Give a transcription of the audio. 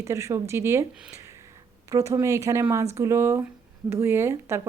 শীতের সবজি দিয়ে। প্রথমে এখানে মাছগুলো ধুয়ে তারপর।